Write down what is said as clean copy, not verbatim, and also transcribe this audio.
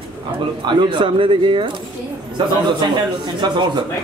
लोग सामने देखिएगा। सर समोर, सर समोर, सर.